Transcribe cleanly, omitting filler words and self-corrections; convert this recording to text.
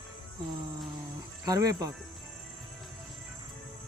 కరివేపాకు.